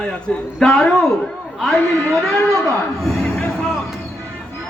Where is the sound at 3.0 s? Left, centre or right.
Centre.